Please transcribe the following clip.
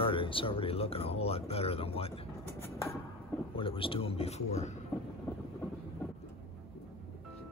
It's already looking a whole lot better than what it was doing before.